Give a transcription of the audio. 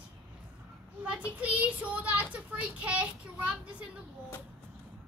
Matty, please, oh, that's a free kick. You rammed us in the wall.